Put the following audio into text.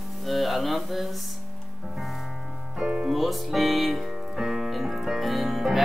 I learned this mostly in.